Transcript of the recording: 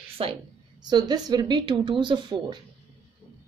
Sign. So this will be 2 2s are 4.